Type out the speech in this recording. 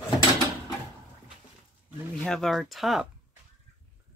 And we have our top.